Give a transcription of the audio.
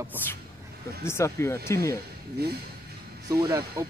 Just disappear, thin air. See? So that up.